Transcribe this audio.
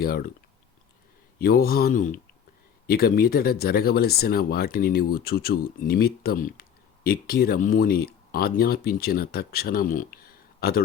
యోహాను ఇక మీదట జరగవలసిన వాటిని నీవు చూచు నిమిత్తం ఎక్కి రమ్ముని ఆజ్ఞాపించిన తక్షణము అతడు.